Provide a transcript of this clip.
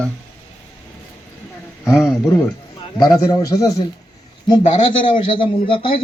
हां, बरोबर, 12-13 वर्षाचा असेल. मग 12-13 वर्षाचा मुलगा काय?